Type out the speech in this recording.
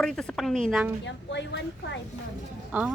Rito sa Pangninang. Yan po ay 1.5, ma'am. Oh.